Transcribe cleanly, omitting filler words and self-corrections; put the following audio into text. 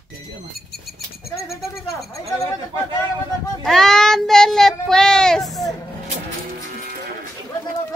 Ándele pues.